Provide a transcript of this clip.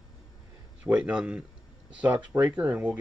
Just waiting on Sox Breaker, and we'll